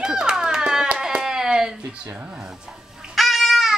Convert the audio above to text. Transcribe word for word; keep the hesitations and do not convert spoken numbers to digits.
God. Good job.